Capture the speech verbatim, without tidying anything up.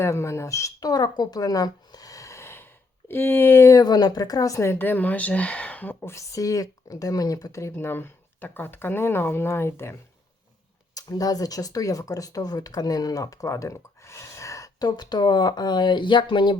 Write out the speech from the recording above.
В мене штора куплена. І вона прекрасна, йде майже у всі, де мені потрібна така тканина, вона йде. Да, зачасту я використовую тканину на обкладинку. Тобто, як мені